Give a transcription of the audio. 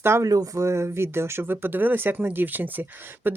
Ставлю в відео, щоб ви подивилися, як на дівчинці.